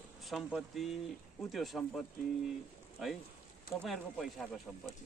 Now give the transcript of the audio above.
सम्पत्ति उ त्यो सम्पत्ति है, तपाईँहरूको पैसाको सम्पत्ति।